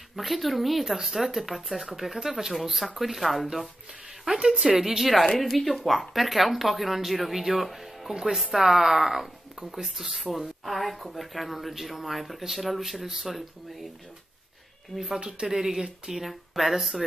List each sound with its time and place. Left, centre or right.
0.1 s speech: centre
4.5 s speech: centre
5.4 s speech: centre
9.6 s speech: centre
14.9 s speech: centre
15.4 s speech: centre
16.3 s speech: centre